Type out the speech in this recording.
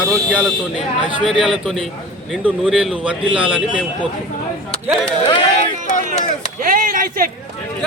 ఆరోగ్యాలతోని ఐశ్వర్యాలతోని నిండు నూరేళ్లు వర్ధిల్లాలని మేము కోరుకుంటున్నాం. జై.